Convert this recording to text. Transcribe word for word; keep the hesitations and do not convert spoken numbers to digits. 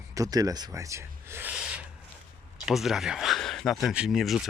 To tyle, słuchajcie. Pozdrawiam. Na ten film nie wrzucę.